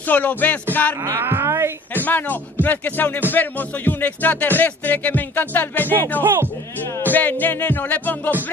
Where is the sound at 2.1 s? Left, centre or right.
Left.